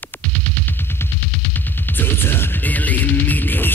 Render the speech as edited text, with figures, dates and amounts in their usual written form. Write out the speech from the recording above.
Total elimination.